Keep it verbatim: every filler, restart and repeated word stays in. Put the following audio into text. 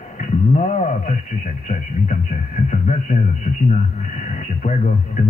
No, cześć Krzysiek, cześć, witam Cię serdecznie ze Szczecina, ciepłego. Tym